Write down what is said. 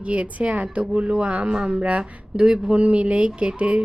গিয়েছে। এতগুলো আম আমরা দুই বোন মিলেই কেটে।